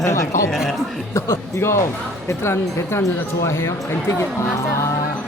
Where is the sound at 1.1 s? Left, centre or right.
Left.